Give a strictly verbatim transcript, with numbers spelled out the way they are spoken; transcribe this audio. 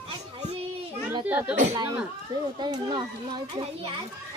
Là tao lại chứ tới nó nó.